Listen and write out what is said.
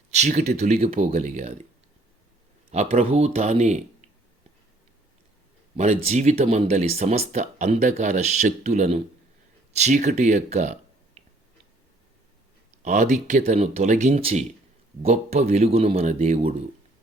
చీకటి తొలగిపోగలిగాది. ఆ ప్రభువు తానే మన జీవితమందలి సమస్త అంధకార శక్తులను, చీకటి యొక్క ఆధిక్యతను తొలగించి గొప్ప వెలుగును మన దేవుడు.